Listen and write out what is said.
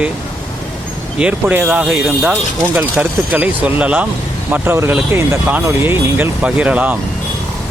ஏற்புடையதாக இருந்தால் உங்கள் கருத்துக்களை சொல்லலாம். மற்றவர்களுக்கு இந்த காணொளியை நீங்கள் பகிரலாம்.